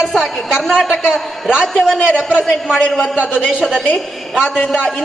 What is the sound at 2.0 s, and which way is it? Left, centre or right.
Speech, centre.